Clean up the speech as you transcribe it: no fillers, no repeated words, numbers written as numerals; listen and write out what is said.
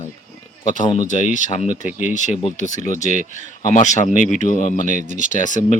কথা অনুযায়ী সামনে থেকেই সে বলতেছিল যে আমার সামনেই ভিডিও মানে জিনিসটা অ্যাসেম্বল।